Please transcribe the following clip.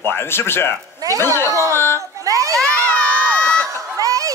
玩，是不是？你们来过吗？没有。没。